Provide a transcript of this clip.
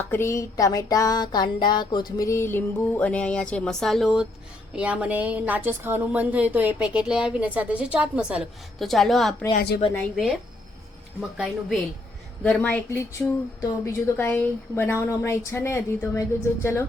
કાકડી, ટામેટાં, કાંદા, કોથમીરી, લીંબુ અને અહીંયા છે મસાલો. અહીંયા મને નાચોસ ખાવાનું મન થયું તો એ પેકેટ લઈ આવીને સાથે છે ચાટ મસાલો. તો ચાલો, આપણે આજે બનાવીએ મકાઈનું ભેલ. ઘરમાં એકલી જ છું તો બીજું તો કાંઈ બનાવવાનું હમણાં ઈચ્છા નહીં હતી, તો મેં કીધું ચલો.